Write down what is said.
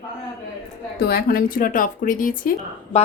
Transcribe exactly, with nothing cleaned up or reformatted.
তো এখন আমি চুলাটা অফ করে দিয়েছি।